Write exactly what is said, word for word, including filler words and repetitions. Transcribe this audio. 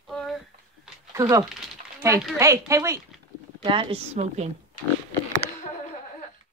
Or Coco. Hey, hey, hey, wait. That is smoking.